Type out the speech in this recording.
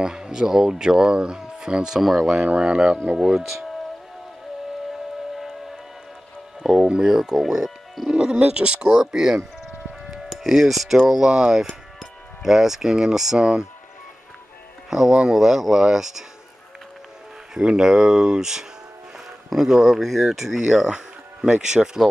There's an old jar found somewhere laying around out in the woods. Old Miracle Whip. Look at Mr. Scorpion. He is still alive, basking in the sun. How long will that last? Who knows? I'm gonna go over here to the makeshift little